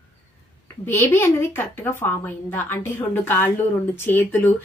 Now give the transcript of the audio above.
Baby అనేది correct గా form అయిందా అంటే రెండు కాళ్ళు, రెండు చేతులు.